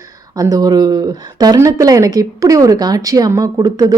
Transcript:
அந்த ஒரு தருணத்தில் எனக்கு இப்படி ஒரு காட்சியை அம்மா கொடுத்தது.